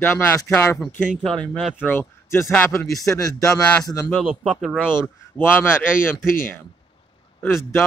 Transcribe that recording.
Dumbass car from King County Metro just happened to be sitting his dumbass in the middle of fucking road while I'm at AMPM. This dumb.